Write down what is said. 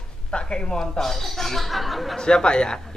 Tak kei motor. Siap, Pak, ya?